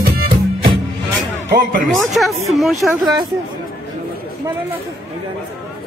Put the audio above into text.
Con permiso. Muchas, muchas gracias. Buenas noches.